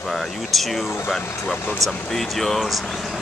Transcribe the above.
YouTube and to upload some videos.